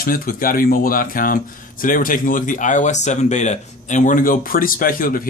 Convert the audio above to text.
Smith with GottaBeMobile.com. Today we're taking a look at the iOS 7 beta, and we're going to go pretty speculative.